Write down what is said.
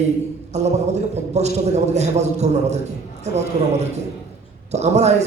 আল্লাহ পাক আমাদেরকে পথভ্রষ্ট থেকে আমাদেরকে হেফাজত করুন, আমাদেরকে হেফাজত করুন আমাদেরকে। তো আমার।